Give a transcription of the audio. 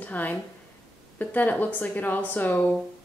Time, but then it looks like it also